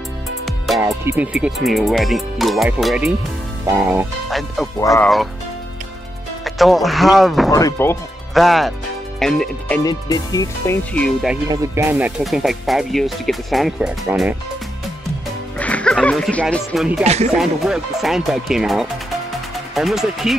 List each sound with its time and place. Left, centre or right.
0.7 s speech: centre
6.4 s speech: centre
9.8 s speech: centre
11.4 s speech: centre
15.6 s speech: centre
17.0 s speech: right
17.3 s speech: centre
19.3 s music: centre